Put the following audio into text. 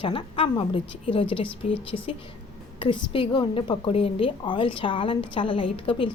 Channel అమ్మ అభిరుచి. ఈరోజు రెసిపీ వచ్చేసి క్రిస్పీగా ఉండే పకోడీ అండి. ఆయిల్ చాలా అంటే చాలా లైట్గా.